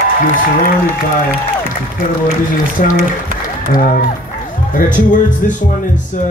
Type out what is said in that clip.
You're surrounded by incredible Indigenous talent. I got two words. This one is.